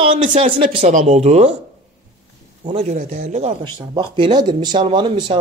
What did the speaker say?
Anın içərisində pis adam oldu. Ona görə dəyərli qardaşlar, bax belədir. Müsəlmanın.